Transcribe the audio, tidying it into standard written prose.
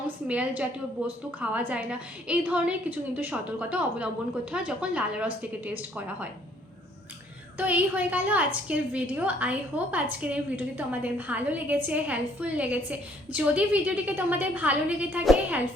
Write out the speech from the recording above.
Smell জাতীয় বস্তু খাওয়া যায় না। এই ধরনের কিছু কিন্তু সতর্কতা অবলম্বন করতে হয় যখন লালারস থেকে টেস্ট করা হয়। তো এই হয়ে গেল আজকের video. I hope আজকের এই ভিডিওটি তোমাদের ভালো লেগেছে, হেল্পফুল লেগেছে। যদি ভিডিওটিকে তোমাদের ভালো লেগে থাকে, হেল্পফুল।